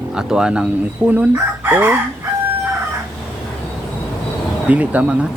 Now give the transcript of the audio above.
Ato anang punon o dili ta mga.